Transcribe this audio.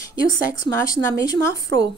E o sexo macho na mesma flor.